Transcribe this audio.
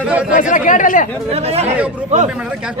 ಒಬ್ರು phone pay ಮಾಡಿದ್ರೆ cash.